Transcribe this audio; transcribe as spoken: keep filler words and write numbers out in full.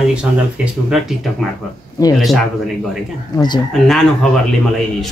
सामाजिक सञ्जाल फेसबुक र टिकटक मार्फत त्यसलाई सार्वजनिक गरेँ क्या। अनि नानो खबरले मलाई।